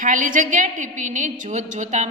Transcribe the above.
ખાલી જગ્યા ટીપીને જોત જોતામાં.